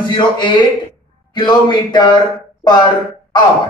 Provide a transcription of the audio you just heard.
108 kilometre per hour.